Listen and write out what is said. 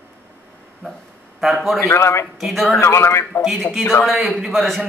তারপর কি ধরনের প্রিপারেশন?